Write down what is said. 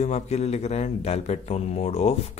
हम आपके लिए लेकर आए हैं dial pad tone mode of.